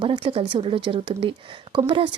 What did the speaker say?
కుంభరాశిలో కలిసి ఉండడం జరుగుతుంది. కుంభరాశి.